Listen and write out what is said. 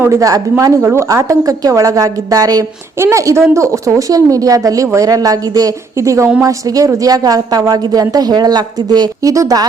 ನೋಡಿದ ಅಭಿಮಾನಿಗಳು ಆತಂಕಕ್ಕೆ ಒಳಗಾಗಿದ್ದಾರೆ. ಇನ್ನು ಇದೊಂದು ಸೋಷಿಯಲ್ ಮೀಡಿಯಾದಲ್ಲಿ ವೈರಲ್ ಆಗಿದೆ. ಇದೀಗ ಉಮಾಶ್ರೀಗೆ ಹೃದಯಾಘಾತವಾಗಿದೆ ಅಂತ ಹೇಳಲಾಗ್ತಿದೆ. ಇದು.